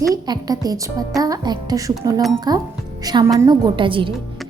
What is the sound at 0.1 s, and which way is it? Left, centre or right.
A woman's voice, centre.